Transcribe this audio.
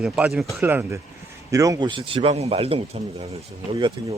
그냥 빠지면 큰일 나는데 이런 곳이 지방은 말도 못합니다. 그래서 여기 같은 경우.